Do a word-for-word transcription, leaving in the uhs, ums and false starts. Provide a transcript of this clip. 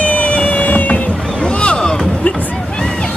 Whoa!